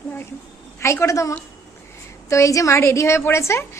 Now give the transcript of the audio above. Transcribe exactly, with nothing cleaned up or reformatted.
High করে দাও মা। তো এই যে মা রেডি হয়ে পড়েছে।